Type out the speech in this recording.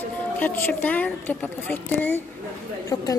Ketchup där, doppa pommes fritesen i. Klockan.